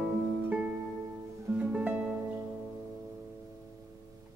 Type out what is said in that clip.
(no speech)